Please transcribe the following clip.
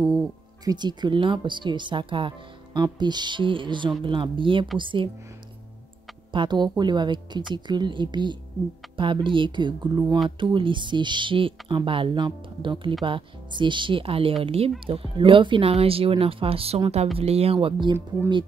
Cuticule lan, paske sa ka anpeche zong lan byen pouse. Pa twò kole w avèk cuticule, epi pa bliye ke glou an tou li seche anba lanp, donk li pa seche a l'air libre. Donk lè w fin aranje yo nan fason w tap vle an, wap gen pou.